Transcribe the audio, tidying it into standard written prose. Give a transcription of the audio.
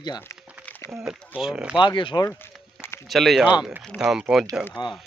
क्या? अच्छा। तो बागेश्वर चले जाओगे, धाम पहुंच जाओगे। हाँ।